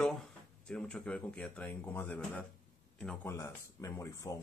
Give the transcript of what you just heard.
Tiene mucho que ver con que ya traen gomas de verdad y no con las memory foam.